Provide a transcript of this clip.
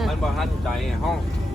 มันบ่ทันใจห้อง